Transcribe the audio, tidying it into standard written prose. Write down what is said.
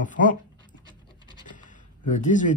Enfants, le 18.